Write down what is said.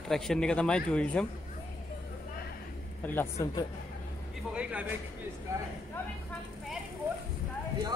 Attraction එක තමයි tourism. හරි ලස්සනට.